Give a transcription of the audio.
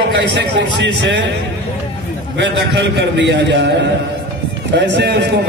कैसे कुर्सी से बेदखल कर दिया जाए, कैसे उसको।